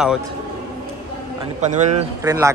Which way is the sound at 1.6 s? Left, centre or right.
Right.